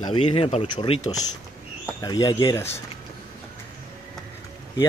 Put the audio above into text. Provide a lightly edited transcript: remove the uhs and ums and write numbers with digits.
La Virgen para los Chorritos, la Villa Lleras. Y